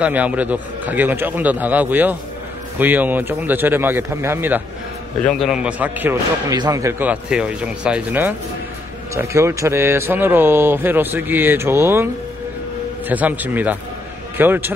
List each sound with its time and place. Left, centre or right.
0.0 s a man's voice: centre
13.1 s a man's voice: centre